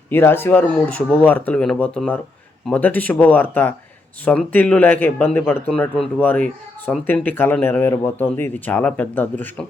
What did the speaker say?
ఈ రాశివారు 3 శుభవార్తలు వినబోతున్నారు. మొదటి శుభవార్త, సొంత ఇల్లు లేక ఇబ్బంది పడుతున్నటువంటి వారి సొంతింటి కల నెరవేరబోతోంది. ఇది చాలా పెద్ద అదృష్టం.